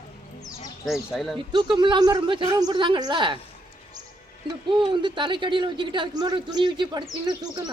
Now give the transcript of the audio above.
சரி, சைலண்ட். தூக்கம் இல்லாமல் ரொம்ப சிரமப்படுதாங்கல்ல, இந்த பூவை வந்து தலைக்கடியில் வச்சுக்கிட்டு அதுக்கு மேலே துணி வச்சு படுத்தீங்கன்னா தூக்கம்.